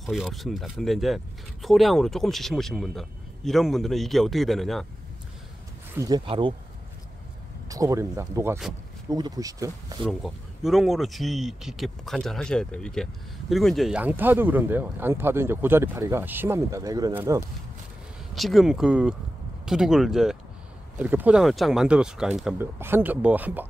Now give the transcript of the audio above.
거의 없습니다. 근데 이제 소량으로 조금씩 심으신 분들, 이런 분들은 이게 어떻게 되느냐, 이게 바로 죽어버립니다. 녹아서. 여기도 보시죠. 이런 거를 주의 깊게 관찰하셔야 돼요, 이게. 그리고 이제 양파도 그런데요. 양파도 이제 고자리파리가 심합니다. 왜 그러냐면 지금 그 두둑을 이제 이렇게 포장을 쫙 만들었을 거 아닙니까?